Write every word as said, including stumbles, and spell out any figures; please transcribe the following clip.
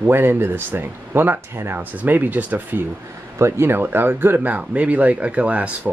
Went into this thing. Well, not ten ounces, maybe just a few. But, you know, a good amount, maybe like a glass full.